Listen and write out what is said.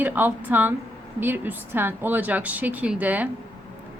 Bir alttan bir üstten olacak şekilde.